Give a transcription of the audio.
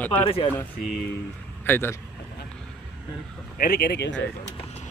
Pare si ano, si Ay, tol. Eric, yun, sorry.